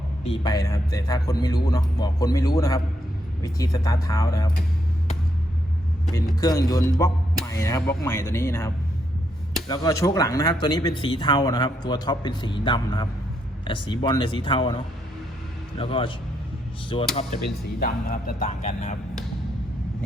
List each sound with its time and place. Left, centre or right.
0.3 s speech: centre
6.1 s speech: centre
15.8 s speech: centre
17.2 s speech: left